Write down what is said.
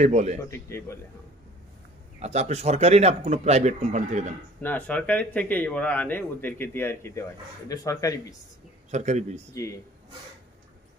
বলে। সঠিকটাই বলে, হ্যাঁ। আচ্ছা, আপনি সরকারি না কোনো প্রাইভেট কোম্পানি থেকে দেন? না, সরকারের থেকেই ওরা আনে, ওদেরকে দিয়ে আর কি দেওয়া হয়। এটা সরকারি বীজ। সরকারি বীজ। জি।